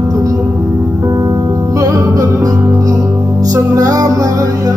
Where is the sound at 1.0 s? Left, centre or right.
Right.